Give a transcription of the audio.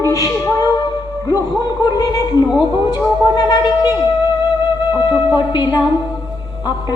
ঋষি হয়েও গ্রহণ করলেন এক নবযৌবনা নারীকে। অতঃপর পেলাম আপনার।